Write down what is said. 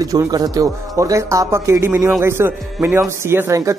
Join कर सकते हो। और गाइस आपका KD minimum guys minimum CS rank का।